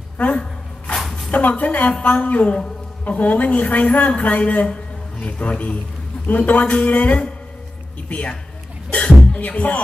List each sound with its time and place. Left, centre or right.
0.2 s dog: left
1.3 s a woman's voice: left
6.2 s a woman's voice: left
8.9 s music: left
9.5 s a woman's voice: left